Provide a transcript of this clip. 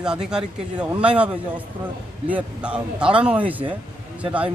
আধিকারিককে যে অন্যায়ভাবে যে অস্ত্র নিয়ে তাড়ানো হয়েছে, সেটা আমি।